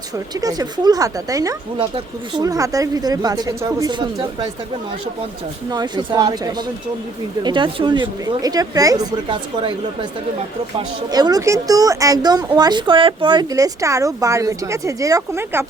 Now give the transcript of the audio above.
ঠিক আছে, ফুল হাতা, তাই না? ফুল হাতা, খুবই ফুল হাতার ভিতরে পাচ্ছেন, খুবই সুন্দর। প্রাইস থাকবে 950। 950। এছাড়া আরেকটা পাবেন চন্দ্রি প্রিন্টের। এটা চন্দ্রি print। এটার প্রাইস? উপরে কাজ করা, এগুলোর প্রাইস থাকবে মাত্র 500। এগুলো কিন্তু একদম ওয়াশ করার পর গ্লেজটা আরো বাড়বে, ঠিক আছে? যে রকমের কাপড়।